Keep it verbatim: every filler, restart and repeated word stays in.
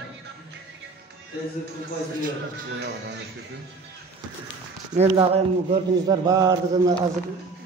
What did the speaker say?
Мен дагы эми көрдүңүздөр, баардыгын азыр.